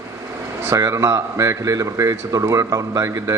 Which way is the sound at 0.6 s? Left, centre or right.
Right.